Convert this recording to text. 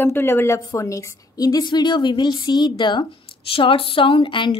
Welcome to Level Up Phonics. In this video, we will see the short sound and